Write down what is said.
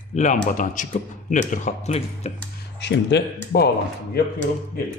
Lambadan çıkıp nötr hattına gittim. Şimdi bağlantımı yapıyorum.